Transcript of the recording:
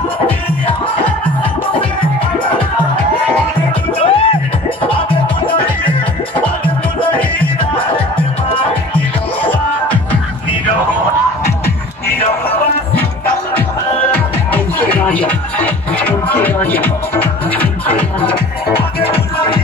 MK Raja, MK Raja, MK Raja.